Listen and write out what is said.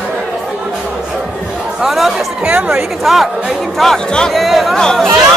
Oh no, it's just the camera. You can talk. You can talk. Yeah.